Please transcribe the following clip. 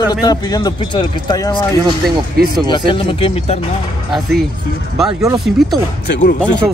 Le estaba pidiendo pizza del que está allá, Es que yo no tengo piso, Y aquel no me quiere invitar nada. Ah, sí. Va, yo los invito. Seguro. Vamos a